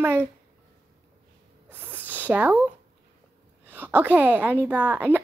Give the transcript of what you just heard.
My shell? Okay, I need that.